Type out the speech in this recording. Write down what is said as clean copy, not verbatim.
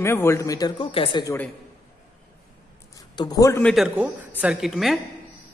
में volt meter को कैसे जोड़ें। तो वोल्ट मीटर को सर्किट में